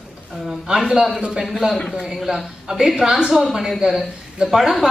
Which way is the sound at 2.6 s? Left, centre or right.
Centre.